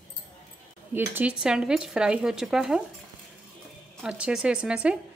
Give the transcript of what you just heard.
ये चीज़ sandwich fry हो चुका है अच्छे से, इसमें से।